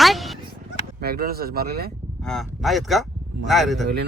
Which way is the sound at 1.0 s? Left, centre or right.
Right.